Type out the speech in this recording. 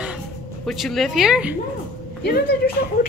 Would you live here? No. You know that you're so old.